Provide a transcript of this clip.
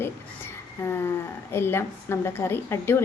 എല്ലാം നമ്മുടെ കറി അടിപൊളി.